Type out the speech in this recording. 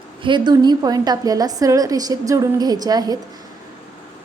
हे दोन्ही पॉईंट आपल्याला सरळ रेषेत जोडून घ्यायचे आहेत.